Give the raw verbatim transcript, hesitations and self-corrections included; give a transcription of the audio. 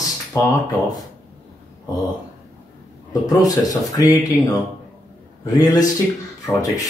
Part of uh, the process of creating a realistic projection.